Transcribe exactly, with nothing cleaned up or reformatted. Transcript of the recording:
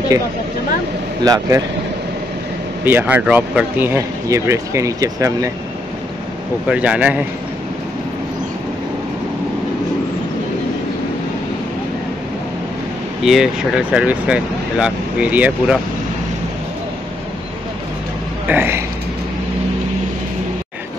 के लाकर यहाँ ड्रॉप करती हैं। ये ब्रिज के नीचे से हमने होकर जाना है। ये शटल सर्विस का इलाका एरिया है पूरा।